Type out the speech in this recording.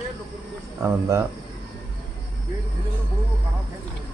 அவன் தான்.